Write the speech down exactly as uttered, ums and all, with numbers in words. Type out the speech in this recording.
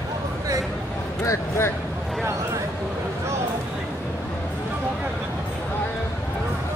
Break, break.